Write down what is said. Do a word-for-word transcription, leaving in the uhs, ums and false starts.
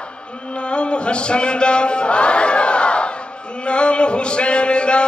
नाम हसन दा, नाम हुसैन दा।